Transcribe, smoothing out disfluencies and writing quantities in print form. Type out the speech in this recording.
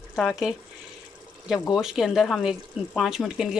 ताकि जब गोश्त के अंदर हम एक 5 मिनट के लिए।